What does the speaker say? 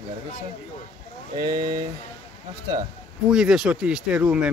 Καρδίτσα. Αυτά. Πού είδες ότι υστερούμε;